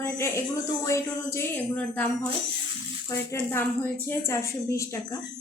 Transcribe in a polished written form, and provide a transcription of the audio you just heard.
এগুলো তো ওয়েট অনুযায়ী এগুলোর দাম হয়। কয়েকটার দাম হয়েছে 420 টাকা।